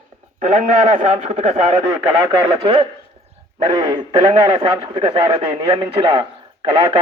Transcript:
తెలంగాణ సాంస్కృతిక సారథి కళాకారులచే మరి తెలంగాణ సాంస్కృతిక సారథి నియమించిన కళాకారులు.